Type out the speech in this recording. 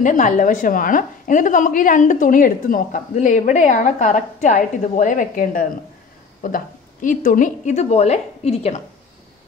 നല്ല വശമാണ്. എന്നിട്ട് നമുക്ക് ഈ രണ്ട് തുണി എടുത്ത് നോക്കാം, ഇതിൽ എവിടെയാണ് കറക്റ്റായിട്ട് ഇതുപോലെ വെക്കേണ്ടതെന്ന്. അപ്പോൾ ദാ ഈ തുണി ഇതുപോലെ ഇരിക്കണം.